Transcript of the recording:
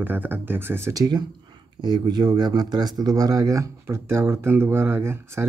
बताया था अध्यक्ष से, ठीक है। एक ये हो गया अपना त्रस्त दोबारा आ गया, प्रत्यावर्तन दोबारा आ गया, सारे।